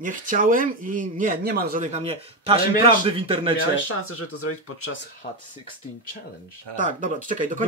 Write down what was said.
Nie chciałem i nie ma żadnych na mnie taśm prawdy w internecie. Miałeś szansę, żeby to zrobić podczas Hot 16 Challenge. Tak, dobra, czekaj, dokończę.